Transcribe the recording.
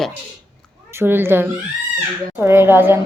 শরীরটা আজান।